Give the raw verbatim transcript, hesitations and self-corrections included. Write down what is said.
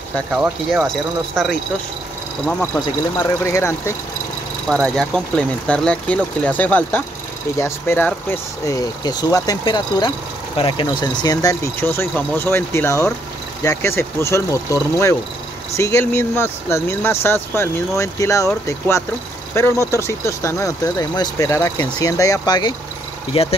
Se acabó, aquí ya vaciaron los tarritos. Entonces vamos a conseguirle más refrigerante para ya complementarle aquí lo que le hace falta y ya esperar pues eh, que suba temperatura para que nos encienda el dichoso y famoso ventilador, ya que se puso el motor nuevo. Sigue el mismo, las mismas aspas, el mismo ventilador de cuatro, pero el motorcito está nuevo, entonces debemos esperar a que encienda y apague y ya.